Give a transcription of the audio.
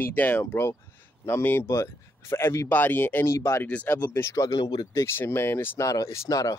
Me down, bro. You know what I mean? But for everybody and anybody that's ever been struggling with addiction, man, it's not a